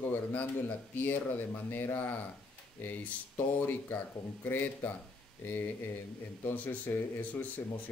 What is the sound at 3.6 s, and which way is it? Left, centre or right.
Speech, left.